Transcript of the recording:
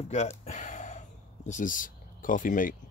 Got, this is Coffee Mate.